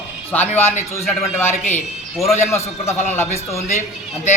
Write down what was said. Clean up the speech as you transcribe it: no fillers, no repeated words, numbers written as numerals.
స్వామివారిని చూసినటువంటి వారికి పూర్వజన్మ సుకృత ఫలం లభిస్తూ ఉంది. అంతే.